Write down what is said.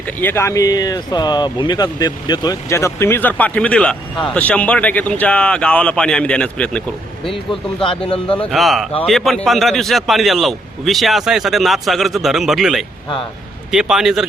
एक आम्ही भूमिका देतोय, ज्याच्यात तुम्ही जर पाठिंबा दिला तर 100% तुमच्या गावाला पाणी आम्ही देण्याचा प्रयत्न करू. बिलकुल, तुमचं अभिनंदन. ते पण 15 दिवसात पाणी द्यायला लावू. विषय असा आहे, सध्या नाथसागरचं धरण भरलेलं आहे. ते पाणी जर